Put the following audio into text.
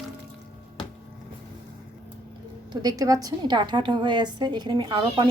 তো দেখতে পাচ্ছেন এটা আঠা আঠা হয়ে আছে। এখানে আমি আরও পানি